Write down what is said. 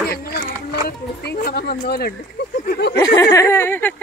ഞങ്ങൾ പിള്ളേരെ കുളിസിയും കാണാൻ വന്ന പോലെ ഉണ്ട്.